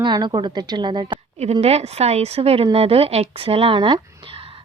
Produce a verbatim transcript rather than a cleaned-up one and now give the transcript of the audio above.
ആണ് കൊടുത്തിട്ടുള്ളത് കേട്ടോ. ഇതിന്റെ സൈസ് വരുന്നത് എക്സൽ ആണ്.